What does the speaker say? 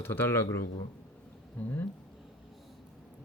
더 달라 그러고. 응?